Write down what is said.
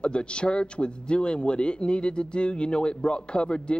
The church was doing what it needed to do. You know, it brought covered dishes.